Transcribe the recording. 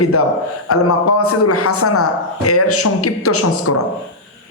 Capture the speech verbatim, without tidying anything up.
কিতাব আল মাকাসিদুল হাসানা এর সংক্ষিপ্ত সংস্করণ।